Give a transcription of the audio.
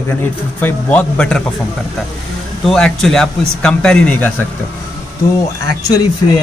855 बहुत better perform करता है। तो एक्चुअली आप इस कंपेयर ही नहीं कर सकते हो। तो एक्चुअली।